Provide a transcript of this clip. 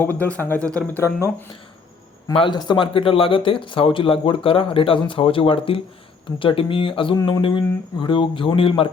बद्दल सांगायचं तर मित्रांनो, माल जास्त मार्केटला लागत आहे, साहोची लागवड करा, रेट अजून साहोचे वाढतील. तुमच्यासाठी मी अजून नवनवीन व्हिडिओ घेऊन येईल.